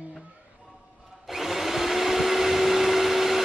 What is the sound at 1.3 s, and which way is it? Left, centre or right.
Vacuum cleaner, centre.